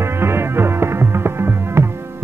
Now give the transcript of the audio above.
(no speech)